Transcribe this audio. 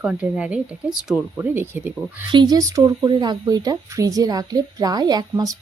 কন্টেনারে এটাকে স্টোর করে রেখে দেবো। ফ্রিজে স্টোর করে রাখবো। এটা ফ্রিজে রাখলে প্রায় 1 মাস।